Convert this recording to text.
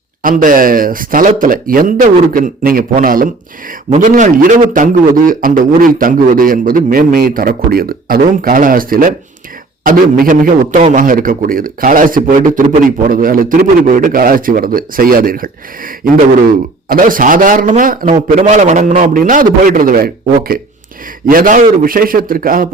அந்த ஸ்தலத்தில் எந்த ஊருக்கு நீங்கள் போனாலும் முதல் நாள் இரவு தங்குவது, அந்த ஊரில் தங்குவது என்பது மேன்மையை தரக்கூடியது. அதுவும் காளஹஸ்தியில் அது மிக மிக உத்தமமாக இருக்கக்கூடியது. காளஹஸ்தி போயிட்டு திருப்பதி போகிறது அல்லது திருப்பதி போயிட்டு காளஹஸ்தி வர்றது செய்யாதீர்கள். இந்த ஒரு அதாவது சாதாரணமாக நம்ம பெருமாளை வணங்கணும் அப்படின்னா அது போயிட்டுறது ஓகே. ஏதாவது ஒரு விசேஷத்திற்காக.